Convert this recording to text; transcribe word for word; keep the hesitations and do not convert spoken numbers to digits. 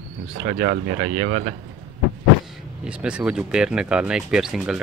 दूसरा जाल मेरा ये वाला है, इसमें से वो जो पेयर निकालना है, एक पेयर सिंगल।